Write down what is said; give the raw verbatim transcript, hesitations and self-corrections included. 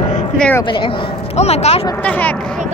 They're over there. Oh my gosh, what the heck?